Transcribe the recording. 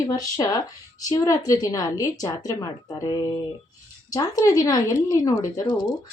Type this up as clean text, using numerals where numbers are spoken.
ವರ್ಷ ಶಿವರಾತ್ರಿ ದಿನ ಅಲ್ಲಿ ಜಾತ್ರೆ ಮಾಡ್ತಾರೆ. ಜಾತ್ರೆ ದಿನ ಎಲ್ಲಿ ನೋಡಿದರೂ.